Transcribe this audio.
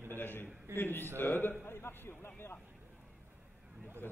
Ménager une listed. Allez, marchez, on la reverra.